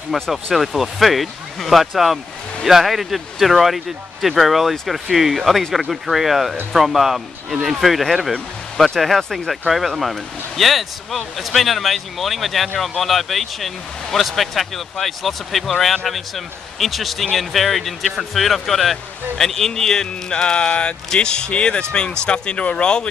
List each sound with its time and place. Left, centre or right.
0.1 s speech: centre